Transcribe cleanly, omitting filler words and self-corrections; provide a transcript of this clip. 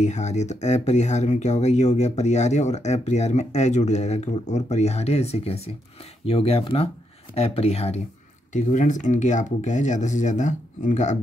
परिहार्य, तो अपरिहार्य में क्या होगा, ये हो गया परिहार्य और अपरिहार्य में अ जुड़ जाएगा केवल, और परिहार्य ऐसे कैसे, ये हो गया अपना अपरिहार्य। ठीक है फ्रेंड्स, इनके आपको क्या है ज़्यादा से ज़्यादा इनका।